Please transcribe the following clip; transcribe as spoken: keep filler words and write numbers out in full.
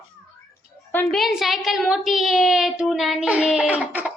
પણ બેન, સાયકલ મોટી હે, તું નાની હે.